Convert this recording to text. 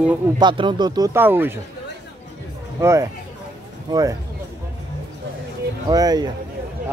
O patrão do doutor tá hoje. Olha. Olha. Olha aí, ó.